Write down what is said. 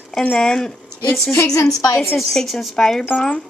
And then it's Pigs and Spiders. This is Pigs and Spider Bomb.